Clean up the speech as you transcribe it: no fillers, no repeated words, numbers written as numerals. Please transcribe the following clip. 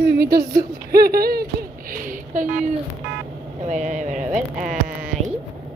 Me meto súper. Ayuda. A ver, a ver, a ver. Ahí.